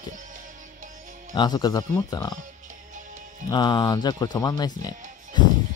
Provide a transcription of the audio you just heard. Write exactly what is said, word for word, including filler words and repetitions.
け。あー、そっか、ザップ持ってたな。あー、じゃあこれ止まんないっすね。